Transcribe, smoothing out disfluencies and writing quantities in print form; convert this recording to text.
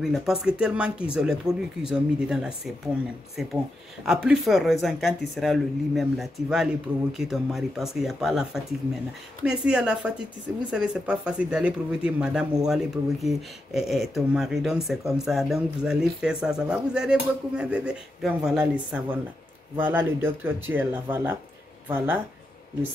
Là, parce que tellement qu'ils ont les produits qu'ils ont mis dedans là, c'est bon même, c'est bon. À plus forte raison, quand tu seras le lit même là, tu vas aller provoquer ton mari parce qu'il n'y a pas la fatigue maintenant. Mais s'il y a la fatigue, vous savez, c'est pas facile d'aller provoquer madame ou aller provoquer ton mari. Donc c'est comme ça. Donc vous allez faire ça, ça va vous aider beaucoup, mes bébés. Donc voilà les savons là. Voilà le docteur Tuel là, voilà. Voilà le